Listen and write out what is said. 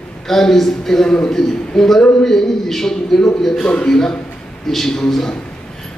Kandi ziteganywa n'amategeko. Kumva rero muri iyo nyigisho dukwiye no kujya tubabwira inshingano zabo.